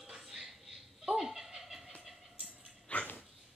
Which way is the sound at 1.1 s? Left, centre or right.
Centre.